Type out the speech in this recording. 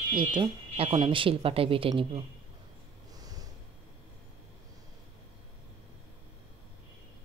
এই তো এখন আমি শিলপাটায় বেটে নিব।